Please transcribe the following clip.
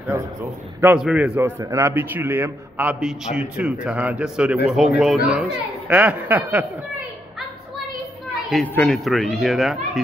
That was exhausting. That was very exhausting. And I beat you, Liam. I beat you too, Tahan, just so the whole world knows. I'm 23. He's 23. You hear that?